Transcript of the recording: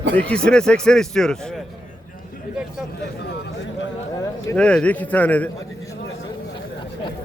İkisine 80 istiyoruz. Evet, iki tane.